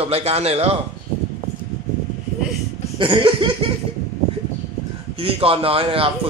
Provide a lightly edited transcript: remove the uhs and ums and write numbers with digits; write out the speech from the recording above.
จบรายการหน่อยแล้ว พิธีกรน้อยนะครับ